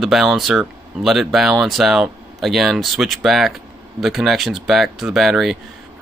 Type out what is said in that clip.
The balancer, let it balance out. Again, switch back the connections back to the battery.